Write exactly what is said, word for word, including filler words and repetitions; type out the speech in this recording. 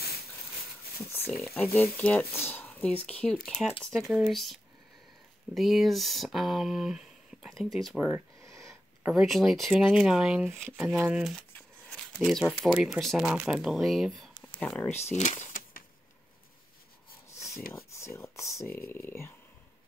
Let's see. I did get these cute cat stickers. These, um, I think these were originally two ninety-nine, and then these were forty percent off, I believe. I got my receipt. Let's see, let's see, let's see.